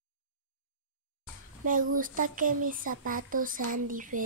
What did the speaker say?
Me gusta que mis zapatos sean diferentes.